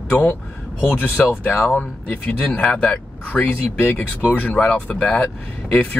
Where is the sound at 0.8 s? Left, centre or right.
Left.